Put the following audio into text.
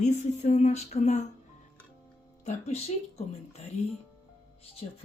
Підписуйтесь на наш канал та пишіть коментарі, щоб